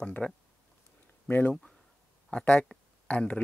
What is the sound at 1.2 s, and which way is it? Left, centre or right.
Speech, left.